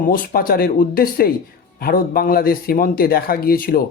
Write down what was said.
মোষ পাচারের উদ্দেশ্যেই ভারত বাংলাদেশ সীমান্তে দেখা গিয়েছিল।